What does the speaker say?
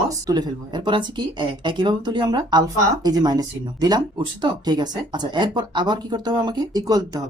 তুলে ফেলবো। এরপর আছে কি এ, একইভাবে তুলি আমরা আলফা, এই যে মাইনাস চিহ্ন দিলাম, উঠছে তো, ঠিক আছে। আচ্ছা, এরপর আবার কি করতে হবে, আমাকে ইকুয়াল দিতে হবে।